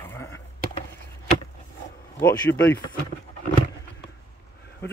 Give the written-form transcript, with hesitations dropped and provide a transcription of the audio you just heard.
What's your beef?